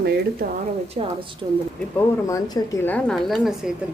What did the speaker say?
நம்ம எடுத்து ஆற வச்சு அரைச்சிட்டு வந்துடும். இப்போ ஒரு மண் சட்டியில் நல்லெண்ணெய் சேர்த்து.